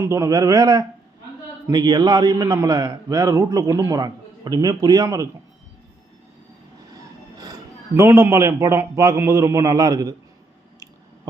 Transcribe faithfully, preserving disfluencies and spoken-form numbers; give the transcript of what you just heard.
தோணும். வேறு வேலை இன்றைக்கி எல்லாரையுமே நம்மளை வேறு ரூட்டில் கொண்டு போகிறாங்க. ஒன்றுமே புரியாமல் இருக்கும். கவுண்டம்பாளையம் படம் பார்க்கும்போது ரொம்ப நல்லா இருக்குது.